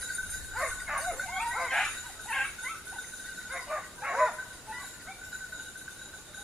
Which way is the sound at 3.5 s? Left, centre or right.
Centre.